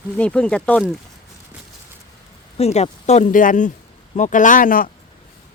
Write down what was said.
นี่เพิ่งจะต้นเดือนมกราเนาะ